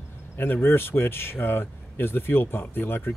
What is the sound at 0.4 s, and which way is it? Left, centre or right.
Speech, left.